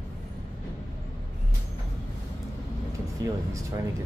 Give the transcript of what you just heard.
I can feel it. He's trying to get